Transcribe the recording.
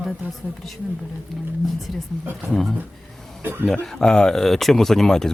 До этого свои причины были, я думаю, неинтересно будет рассказывать. Да. А чем вы занимаетесь?